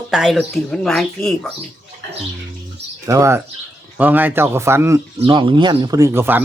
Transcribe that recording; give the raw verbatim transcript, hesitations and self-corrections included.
ตายแล้วติมันวาจั่งซี้บักนี้ อืมแต่ว่าว่าไงเจ้าก็ฝันน้องเฮียนผู้นี้ก็ฝัน